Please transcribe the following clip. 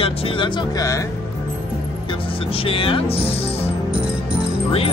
Got two, that's okay. Gives us a chance. 3.